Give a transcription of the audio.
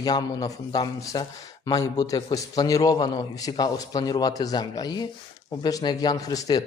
Яму на фундамент, все має бути якось спланіровано, і всі кажуть, спланувати землю. А її обично, як Ян Хреститель.